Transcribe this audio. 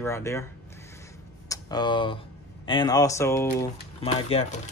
Right there. And also my gapper.